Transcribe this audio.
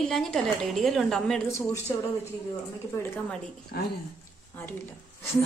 ഇല്ലാഞ്ഞിട്ടല്ല കേട്ടോ, ഇടികല്ലുണ്ട്. അമ്മ എടുത്ത് സൂക്ഷിച്ച് അവിടെ വെച്ചിരിക്കുവോ. അമ്മയ്ക്കിപ്പോ എടുക്കാൻ മടി. ആരുമില്ല.